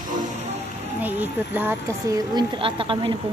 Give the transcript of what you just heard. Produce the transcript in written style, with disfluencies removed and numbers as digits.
Naiikot lahat kasi winter ata kami na.